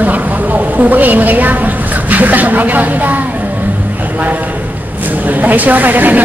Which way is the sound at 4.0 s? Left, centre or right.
Right.